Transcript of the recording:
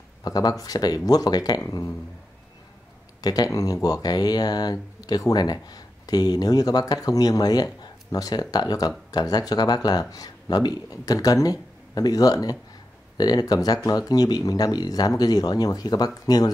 Và các bác sẽ phải vuốt vào cái cạnh của cái khu này này. Thì nếu như các bác cắt không nghiêng mấy ấy, nó sẽ tạo cho cảm giác cho các bác là nó bị cấn cấn ấy, nó bị gợn ấy. Đấy là cảm giác nó cứ như bị mình đang bị dán một cái gì đó, nhưng mà khi các bác nghiêng con.